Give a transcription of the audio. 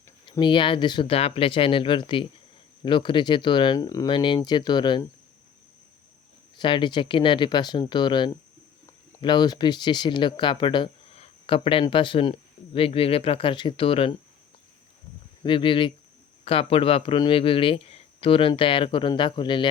मी याआधीसुद्धा आपल्या चॅनलवरती लोकरीचे तोरण, मण्यांचे तोरण, साडीच्या किनारीपासून तोरण, ब्लाऊज पीसचे शिल्लक कपड्यांपासून वेगवेगळ्या प्रकारचे तोरण, वेगवेगळी कापड वापरून वेगवेगळे तोरण तयार करून दाखवलेले.